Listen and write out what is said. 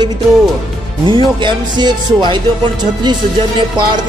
મિત્રો, New York MCX વાયદો પણ 36,000ને પાર.